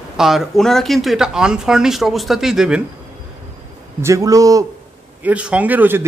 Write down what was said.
আর ওনারা কিন্তু এটা আনফার্নিশড অবস্থাতেই দেবেন, যেগুলো এর সঙ্গে রয়েছে।